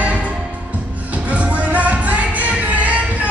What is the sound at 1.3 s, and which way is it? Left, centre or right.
Music, right.